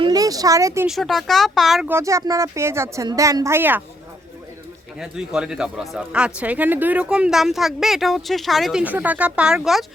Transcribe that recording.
Only 350 টাকা পার গজে আপনারা পেয়ে যাচ্ছেন। দেন ভাইয়া। এখানে দুই কোয়ালিটির কাপড় আছে। আচ্ছা, এখানে দুই রকম দাম থাকবে। এটা হচ্ছে 350 টাকা পার গজ।